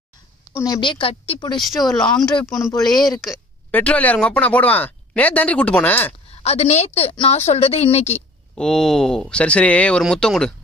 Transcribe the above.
உன்னை எப்படியே கட்டி பிடிச்சிட்டு ஒரு லாங் டிரைவ் போகணும் போலயே இருக்கு. பெட்ரோல் யாருங்க ஒப்பனா போடுவான்? நேத்து தாண்டி கூட்டு போனேன். அது நேத்து, நான் சொல்றது இன்னைக்கு. ஓ சரி சரி, ஒரு முத்தம் கொடு.